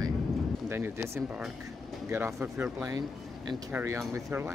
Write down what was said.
Then you disembark, get off of your plane, and carry on with your life.